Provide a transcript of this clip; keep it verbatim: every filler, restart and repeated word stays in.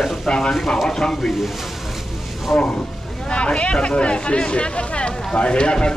足重啊！你嘛我喘气的。哦，来，站过来，谢谢。来，虾仔较。